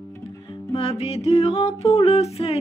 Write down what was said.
Ma vie durant pour le Seigneur.